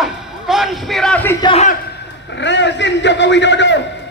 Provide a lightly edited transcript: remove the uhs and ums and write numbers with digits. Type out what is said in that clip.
Konspirasi jahat rezim Joko Widodo.